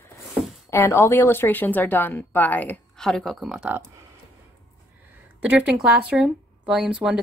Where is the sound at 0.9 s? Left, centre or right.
Left.